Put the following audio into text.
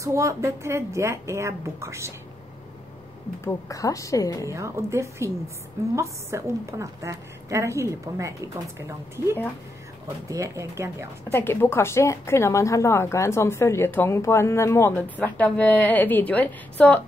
Så det tredje er bokashi. Bokashi. Ja, og det fins masse om på nettet. Det har jeg holdt på med i ganske lang tid. Og det er genialt. Jeg tenker, bokashi kunne man ha laga en sånn føljetong på en månedsvert av videoer. Så.